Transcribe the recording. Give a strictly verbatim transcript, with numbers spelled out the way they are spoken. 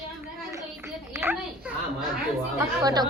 Photo.